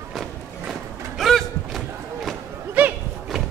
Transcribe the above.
Lurus. Henti.